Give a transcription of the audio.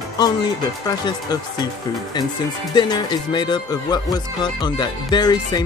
Only the freshest of seafood. And since dinner is made up of what was caught on that very same